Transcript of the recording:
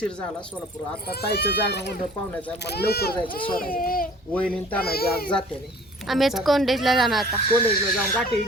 उशीर झाला सोलापूर. आता ताईचं जागरण गोंधळ पाहुण्याचा, मला लवकर जायचं सोडायला. वहिनी तानाजी आज जाते नाही. आम्ही आज कोंडेजला जाणार आता. कॉलेजला जाऊन गाठी.